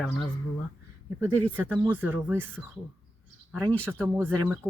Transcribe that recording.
У нас була. І подивіться, там озеро висохло. А раніше в тому озері ми